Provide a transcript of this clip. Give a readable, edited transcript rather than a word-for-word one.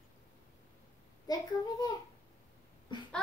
Look over there.